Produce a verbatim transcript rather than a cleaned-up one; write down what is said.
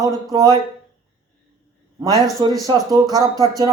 ক্রয়। মায়ের শরীর স্বাস্থ্যও খারাপ থাকছে না।